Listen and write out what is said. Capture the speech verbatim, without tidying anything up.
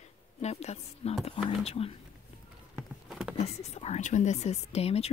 Nope, that's not the orange one. This is the orange one. This is damage.